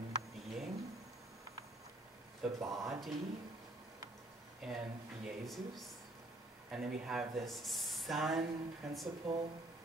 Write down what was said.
Being, the body, and Iesus. And then we have this sun principle.